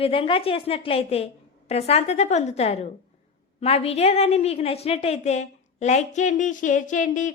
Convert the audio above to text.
విధంగా చేసినట్లయితే ప్రశాంతత పొందుతారు. మా వీడియో కానీ మీకు నచ్చినట్టయితే లైక్ చేయండి, షేర్ చేయండి.